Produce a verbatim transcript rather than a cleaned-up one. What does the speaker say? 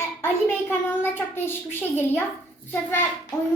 Ali Bey kanalına çok değişik bir şey geliyor. Bu sefer oyun.